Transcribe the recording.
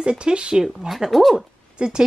A tissue. Ooh, it's a